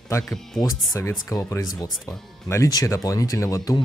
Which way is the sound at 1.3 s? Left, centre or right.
Left.